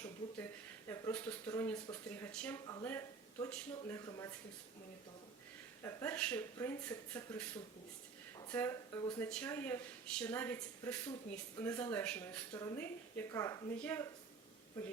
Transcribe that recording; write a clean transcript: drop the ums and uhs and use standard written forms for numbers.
Бути просто стороннім спостерігачем, але точно не громадським монітором. Перший принцип – це присутність. Це означає, що навіть присутність незалежної сторони, яка не є